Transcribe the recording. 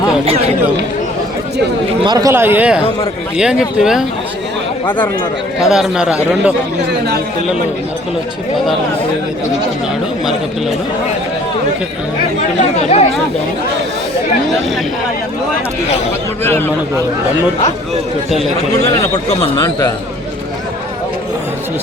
అడిగి చూద్దాము. మరకలు అయ్యే ఏం చెప్తివే? 16.5. 16.5 రెండు. ఈ పిల్లలు మరకలు వచ్చి 16.5 అయితే చెప్తున్నాడు మరక పిల్లలు. ఓకే, పిల్లలు అడిగి చూద్దాము. ఇక్కడ మనకు బన్నూరు పొట్టేలు అయితే ఉన్నాయి. పట్టుకోమన్నా అంట.